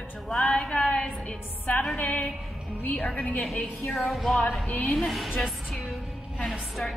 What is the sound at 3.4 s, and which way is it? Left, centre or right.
Speech, centre.